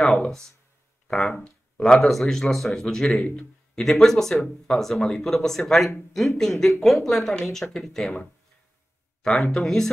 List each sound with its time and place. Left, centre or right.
0.0 s speech: centre
1.0 s a sound: centre
1.4 s speech: centre
2.0 s a man's voice: centre
3.8 s speech: centre
9.2 s speech: centre